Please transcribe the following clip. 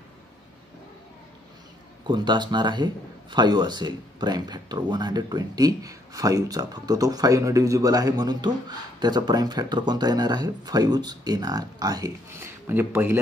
कोणता असणार आहे? फाईव्ह असेल प्राईम फॅक्टर 125चा. फक्त तो फाईव्हनं डिव्हिजिबल आहे म्हणून तो त्याचा प्राईम फॅक्टर कोणता येणार आहे? फाईव्हच येणार आहे. म्हणजे पहिल्या.